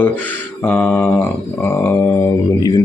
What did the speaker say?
ഇതിന്റെ.